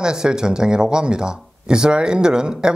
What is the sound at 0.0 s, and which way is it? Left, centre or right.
Speech, centre.